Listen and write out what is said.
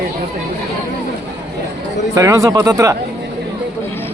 Sir, ಇನ್ನೊಂದು ಸ್ವಲ್ಪ ಹತ್ತತ್ರ.